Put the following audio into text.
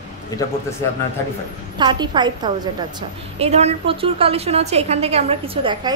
এটা পড়তেছে আপনার 35। 35,000। আচ্ছা, এই ধরনের প্রচুর কালেকশন আছে, এখান থেকে আমরা কিছু দেখাই।